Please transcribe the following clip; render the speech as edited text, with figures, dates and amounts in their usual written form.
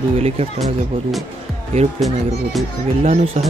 Helicopter ಆಗಿರ್ಬೋದು, aeroplane ಆಗಿರ್ಬೋದು, ಇವೆಲ್ಲನೂ ಸಹ.